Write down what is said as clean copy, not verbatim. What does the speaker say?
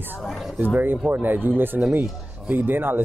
It's very important that you listen to me. Then I listen.